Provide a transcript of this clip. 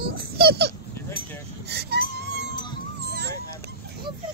You're right there.